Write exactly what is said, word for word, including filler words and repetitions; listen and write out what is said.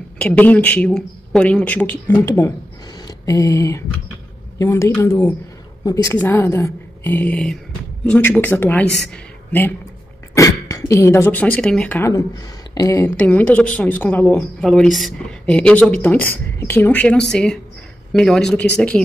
Que é bem antigo, porém um notebook muito bom. É, eu andei dando uma pesquisada, é, nos notebooks atuais, né? E das opções que tem no mercado, é, tem muitas opções com valor, valores, é, exorbitantes que não chegam a ser melhores do que esse daqui.